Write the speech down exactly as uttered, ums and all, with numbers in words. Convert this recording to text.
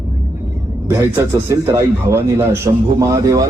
भ्यायचंच असेल तर आई भवानीला, शंभू महादेवाला.